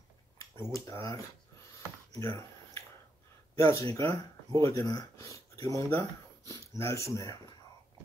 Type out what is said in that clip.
요거 딱 이제 배웠으니까 먹을 때는 어떻게 먹는다? 날숨에.